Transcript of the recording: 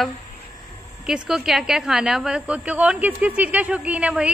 अब किसको क्या क्या खाना है, कौन किस किस चीज़ का शौकीन है भाई।